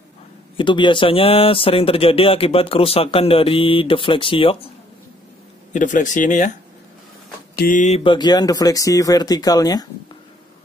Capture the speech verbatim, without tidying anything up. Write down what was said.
Itu biasanya sering terjadi akibat kerusakan dari defleksi yoke. Di defleksi ini ya. Di bagian defleksi vertikalnya.